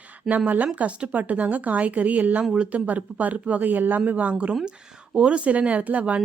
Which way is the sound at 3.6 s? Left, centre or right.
Right.